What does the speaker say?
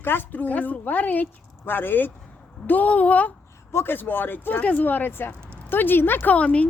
Каструлю. Кастру варить. Варить, Довго, поки звариться. Поки звариться. Тоді на камінь.